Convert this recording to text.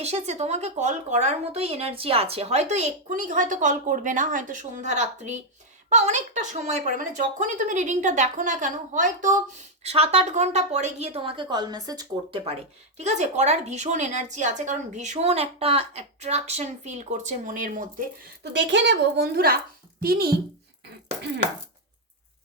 এসেছে, তোমাকে কল করার মতোই এনার্জি আছে। হয়তো এক্ষুনি হয়তো কল করবে না, হয়তো সন্ধ্যা রাত্রি বা অনেকটা সময় পরে, মানে যখনই তুমি রিডিংটা দেখো না কেন হয়তো 7-8 ঘন্টা পরে গিয়ে তোমাকে কল মেসেজ করতে পারে, ঠিক আছে? করার ভীষণ এনার্জি আছে, কারণ ভীষণ একটা অ্যাট্রাকশন ফিল করছে মনের মধ্যে। তো দেখে নেব বন্ধুরা তিনি।